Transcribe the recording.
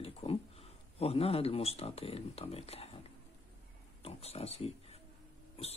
لكم. وهنا هذا المستطيل بطبيعة الحال. Donc ça c'est.